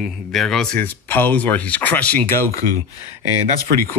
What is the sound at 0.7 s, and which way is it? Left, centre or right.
Speech, left.